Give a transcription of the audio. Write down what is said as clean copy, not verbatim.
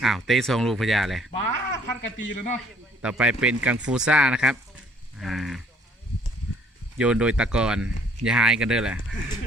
อ้าวเตะส่งลูกพญาเลย บ้าพันกะตีเลยเนาะ ต่อไปเป็นกังฟูซ่านะครับ โยนโดยตะกอนอย่าหายกันเด้อแหละ